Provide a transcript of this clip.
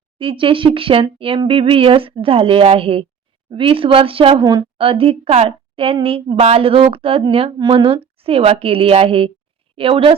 तिचे शिक्षण MBBS झाले आहे. 20 वर्षाहून अधिक काळ त्यांनी बालरोगतज्ज्ञ म्हणून सेवा केली आहे. एवढंच.